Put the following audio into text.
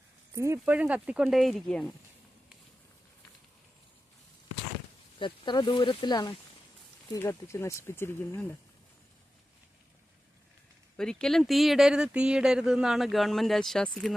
തീ ഇപ്പോഴും കത്തിക്കൊണ്ടേയിരിക്കുകയാണ്. എത്ര ദൂരത്തിലാണ് തീ കത്തിച്ച് നശിപ്പിച്ചിരിക്കുന്നുണ്ട്. ഒരിക്കലും തീ ഇടരുത്, തീ ഇടരുത് എന്നാണ് ഗവൺമെൻറ് ആശ്വാസിക്കുന്നത്.